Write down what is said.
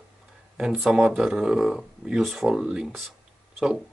and some other useful links. So.